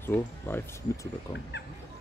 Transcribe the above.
so live mitzubekommen.